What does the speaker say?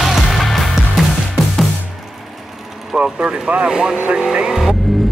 12:35, 116.